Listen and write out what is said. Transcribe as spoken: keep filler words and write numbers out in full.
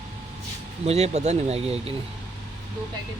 मुझे पता नहीं मैगी है कि नहीं। दो पैकेट।